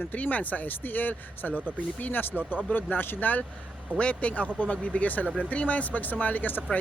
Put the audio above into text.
Ng 3 months sa STL, sa Lotto Pilipinas, Lotto Abroad, National, Weteng, ako po magbibigay sa loob ng 3 months pag sumali ka sa